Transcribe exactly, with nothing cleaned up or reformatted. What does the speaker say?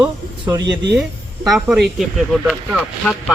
ছড়িয়ে দিয়ে তারপরে এই টেপ রেকর্ডারটা অর্থাৎ।